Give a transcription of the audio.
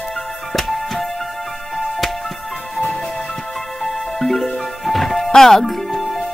Ugh.